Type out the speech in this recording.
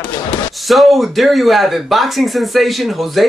So there you have it, boxing sensation Jose